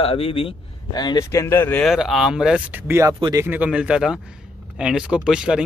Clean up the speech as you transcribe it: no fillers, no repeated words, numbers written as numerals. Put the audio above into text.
अभी भी। एंड इसके अंदर रेयर आर्मरेस्ट भी आपको देखने को मिलता था। एंड इसको पुश करेंगे।